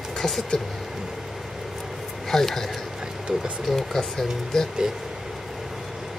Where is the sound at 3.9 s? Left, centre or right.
Centre.